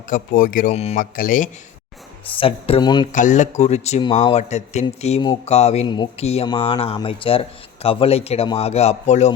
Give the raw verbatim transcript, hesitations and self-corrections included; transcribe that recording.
போகிறோம் மக்களே. சற்று முன் கள்ளக்குறிச்சி மாவட்டத்தின் திமுகவின் முக்கியமான அமைச்சர் கவலைக்கிடமாக அப்போலோ.